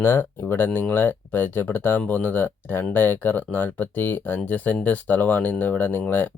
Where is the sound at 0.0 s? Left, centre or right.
Left.